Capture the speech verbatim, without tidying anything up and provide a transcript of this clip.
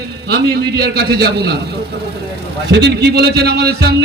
আমি মিডিয়ার কাছে যাব না। সেদিন কি বলেছেন আমাদের সামনে?